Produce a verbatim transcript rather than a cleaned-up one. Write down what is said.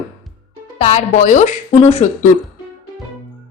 তার বয়স ঊনসত্তর।